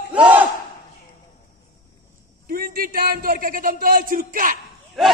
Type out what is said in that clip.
20 times dorka kadam to shuru kar.